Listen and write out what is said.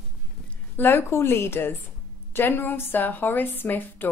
Local leaders: General Sir Horace Smith.